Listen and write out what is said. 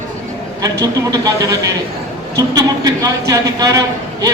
కానీ చుట్టుముట్టు కాల్చడం వేరే. చుట్టుముట్టు కాల్చే అధికారం ఏ